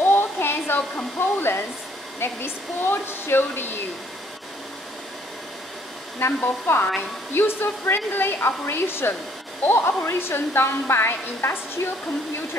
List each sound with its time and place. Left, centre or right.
0.0 s a sound: left
1.2 s hair dryer: left
2.1 s a woman's voice: left
6.2 s hair dryer: left
6.7 s a woman's voice: left